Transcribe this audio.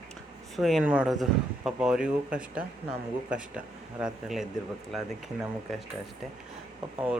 So ಏನು ಮಾಡೋದು, ಪಾಪ ಅವರಿಗೂ ಕಷ್ಟ, ನಮಗೂ ಕಷ್ಟ. ರಾತ್ರಿಯೆಲ್ಲ ಎದ್ದಿರಬೇಕಲ್ಲ, ಅದಕ್ಕೆ ನಮಗೆ ಕಷ್ಟ ಅಷ್ಟೇ. ಪಾಪ ಅವರು.